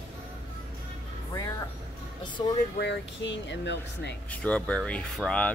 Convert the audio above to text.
Rare, assorted rare king and milk snake. Strawberry frog.